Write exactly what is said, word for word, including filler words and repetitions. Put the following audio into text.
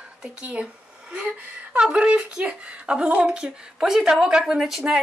Такие обрывки, обломки. После того, как вы начинаете